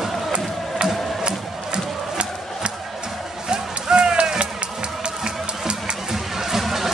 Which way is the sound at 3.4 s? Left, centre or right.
Right.